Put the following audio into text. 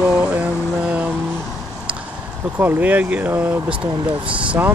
Var en lokalväg bestående av sand.